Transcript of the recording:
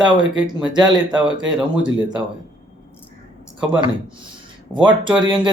હોય, કંઈક મજા લેતા હોય, કંઈ રમૂજ લેતા હોય, ખબર નહીં. વોટ ચોરી અંગે.